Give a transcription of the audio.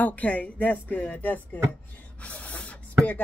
Okay, that's good. That's good. Spirit.